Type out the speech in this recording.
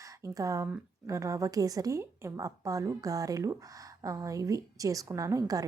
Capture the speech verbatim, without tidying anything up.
ఇంకా రవ్వ కేసరి, అప్పాలు, గారెలు ఇవి చేసుకున్నాను. ఇంకా.